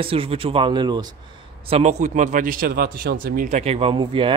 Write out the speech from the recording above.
Jest już wyczuwalny luz. Samochód ma 22 tysiące mil, tak jak wam mówię.